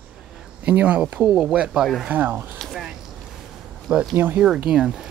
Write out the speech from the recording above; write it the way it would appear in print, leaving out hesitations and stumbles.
And you don't have a pool of wet by your house. Right. But, you know, here again,